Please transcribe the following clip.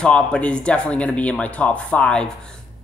Top, but it is definitely going to be in my top 5.